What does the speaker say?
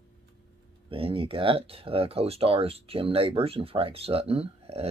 Then you got co-stars Jim Nabors and Frank Sutton.